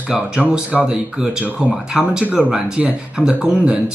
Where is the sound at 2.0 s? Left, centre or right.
Centre.